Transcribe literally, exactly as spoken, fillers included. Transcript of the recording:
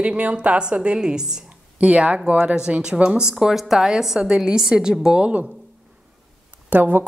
Experimentar essa delícia. E agora, gente, vamos cortar essa delícia de bolo. Então, vou